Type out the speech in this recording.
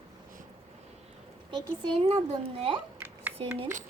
Peki senin adın ne? Senin?